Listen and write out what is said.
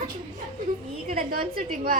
इकडे दोन शूटिंग.